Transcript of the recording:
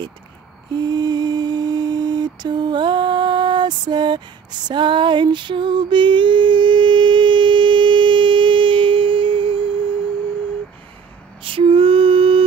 It to us a sign shall be. True.